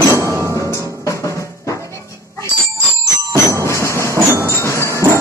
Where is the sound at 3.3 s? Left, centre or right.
Right.